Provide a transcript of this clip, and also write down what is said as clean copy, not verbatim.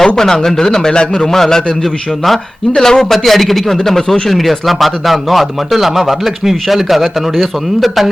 Love பண்ணாங்கன்றது நம்ம எல்லாருக்குமே ரொம்ப நல்லா தெரிஞ்ச விஷயம் தான். இந்த லவ் பத்தி அடிக்கடிக்கு வந்து நம்ம சோஷியல் மீடியாஸ்லாம் பார்த்து தான் இருந்தோம். அது மட்டும் இல்லாம வரலட்சுமி விஷாலுக்காக தன்னுடைய சொந்த.